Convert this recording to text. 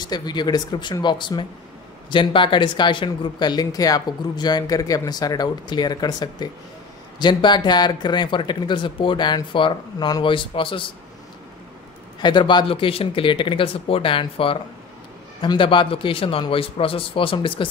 Video के description box में Genpact का डिस्कशन ग्रुप का लिंक है, आपको ग्रुप ज्वाइन करके अपने सारे डाउट क्लियर कर सकते। जेनपैक्ट हायर कर रहे हैं for technical support and for non voice process. Hyderabad location के लिए technical support and for Ahmedabad location non voice process. First हम डिस्कस।